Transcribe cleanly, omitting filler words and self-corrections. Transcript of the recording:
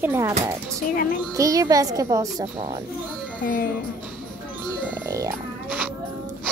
Can have it. Get your basketball stuff on. Okay.